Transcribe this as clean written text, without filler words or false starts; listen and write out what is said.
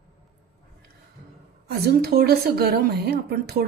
अजून थोडंसं गरम आहे, आपण थोडं.